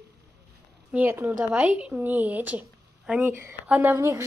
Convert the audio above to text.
Нет, ну давай не эти. Она в них.